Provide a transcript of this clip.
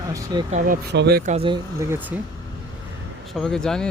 আসে কাবাব সবে কাজে লেগেছি। সবাইকে জানিয়ে।